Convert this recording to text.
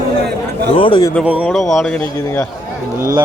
ரோடுக்கு இந்த பக்கம் கூட மாடுங்க நிற்கிதுங்க. எல்லாம்.